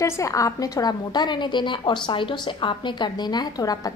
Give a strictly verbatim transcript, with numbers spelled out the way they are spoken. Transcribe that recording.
से आपने थोड़ा मोटा रहने देना है और साइडों से आपने कर देना है थोड़ा पतला।